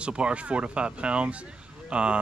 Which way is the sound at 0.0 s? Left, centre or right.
Right.